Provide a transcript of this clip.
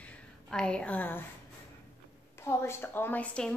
I polished all my stainless.